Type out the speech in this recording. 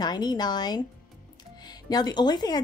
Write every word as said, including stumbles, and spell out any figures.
ninety-nine. Now, the only thing I